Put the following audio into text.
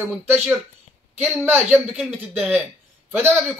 منتشر كلمة جنب كلمة الدهان، فده ما بيكون.